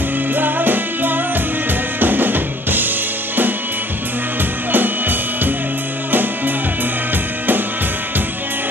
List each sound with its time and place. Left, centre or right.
0.4 s music: right
2.0 s drum: right
4.7 s music: right